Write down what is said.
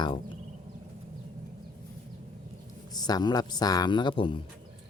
สำหรับ 3 นะครับผม